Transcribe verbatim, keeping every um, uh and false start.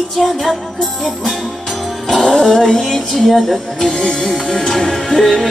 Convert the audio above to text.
じゃなくても愛じゃなくて。